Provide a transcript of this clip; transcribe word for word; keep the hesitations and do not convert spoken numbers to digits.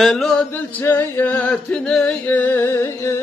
Lo dil çeyetine.